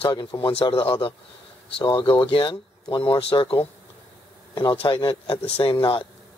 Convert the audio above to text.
Tugging from one side to the other. So I'll go again, one more circle, and I'll tighten it at the same knot.